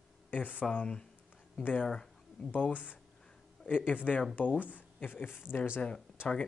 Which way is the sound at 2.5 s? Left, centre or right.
Left.